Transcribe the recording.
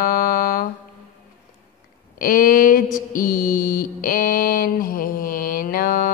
H E N, hen.